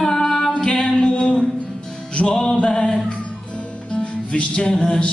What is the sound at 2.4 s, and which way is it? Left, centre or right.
Choir, centre.